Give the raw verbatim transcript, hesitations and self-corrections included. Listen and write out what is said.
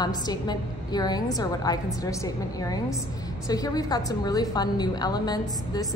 Um, statement earrings, or what I consider statement earrings. So here we've got some really fun new elements. This